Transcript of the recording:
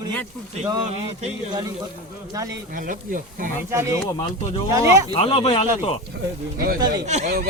10, 20, 30, 40, 40, 40. જોવો, માલ તો જોવો. હાલો ભાઈ, હાલો તો. 45.